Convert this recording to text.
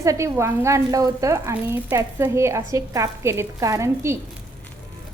साठी वांग आणलं होतं आणि त्याचं हे असे काप केलेत, कारण की.